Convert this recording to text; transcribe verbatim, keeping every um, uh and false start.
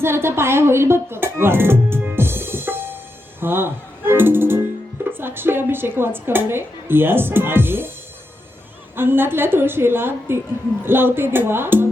संसाराचा पाया होईल भक्कम. वा, हा. साक्षी अभिषेक वाचकवडे. यस, आगे. अंगणातल्या तुळशीला ती लावते दिवा.